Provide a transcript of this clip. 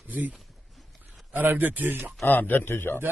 زيد. راه بدات تهجى. بدات تهجى.